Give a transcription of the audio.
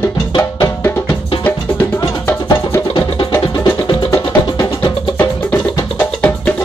(no speech)